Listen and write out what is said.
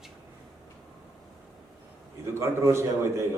ಇದು ಕಾಂಟ್ರವರ್ಸಿ ಆಗೋಯ್ತೆ ಈಗ.